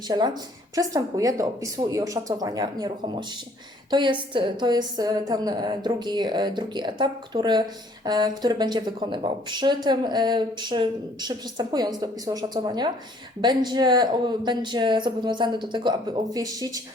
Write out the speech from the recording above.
Przystępuje do opisu i oszacowania nieruchomości. To jest ten drugi etap, który będzie wykonywał. Przy tym, przystępując do opisu oszacowania, będzie zobowiązany do tego, aby obwieścić